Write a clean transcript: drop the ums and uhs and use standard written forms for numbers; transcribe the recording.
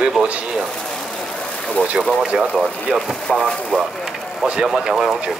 你无钱啊，啊无像讲我食较大，鱼仔放较久啊，我是犹捌听过讲石。